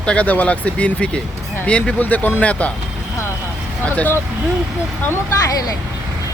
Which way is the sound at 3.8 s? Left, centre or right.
Left.